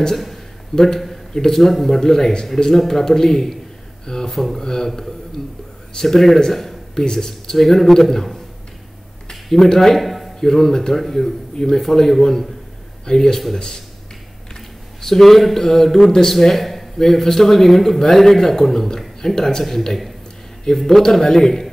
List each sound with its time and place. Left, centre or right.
0.1 s a man's voice: centre
4.0 s speech: centre
4.3 s a man's voice: centre
7.6 s a man's voice: centre
10.4 s a man's voice: centre
15.0 s a man's voice: centre